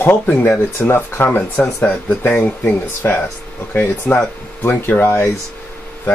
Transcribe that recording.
Hoping that it's enough common sense that the dang thing is fast, okay? It's not blink your eyes.